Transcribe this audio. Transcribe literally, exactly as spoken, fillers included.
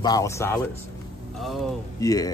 Biosolids. Oh. Yeah.